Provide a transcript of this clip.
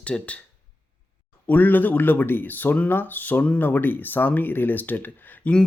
Estate. உள்ளது உள்ளபடி, சொன்னா சொன்னபடி சாமி ரியல் எஸ்டேட்.